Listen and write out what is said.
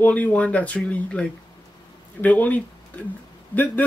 Only one that's really like the only this.